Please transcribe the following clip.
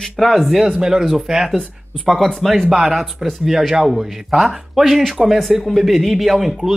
Trazer as melhores ofertas, os pacotes mais baratos para se viajar hoje, tá? Hoje a gente começa aí com Beberibe All Inclusive.